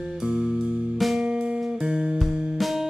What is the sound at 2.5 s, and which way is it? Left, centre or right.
Music, centre.